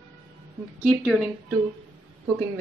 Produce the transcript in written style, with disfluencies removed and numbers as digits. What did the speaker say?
Keep tuning to Cooking.